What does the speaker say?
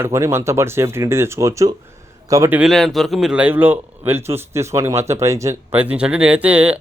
మాట్లాడుకొని మనతో పాటు సేఫ్టీ ఇంటికి తెచ్చుకోవచ్చు. కాబట్టి వీలైనంత వరకు మీరు లైవ్లో వెళ్ళి చూసి తీసుకోవడానికి మాత్రం ప్రయత్నించండి. నేనైతే.